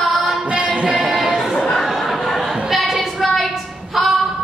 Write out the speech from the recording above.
Mendez. That is right. Ha.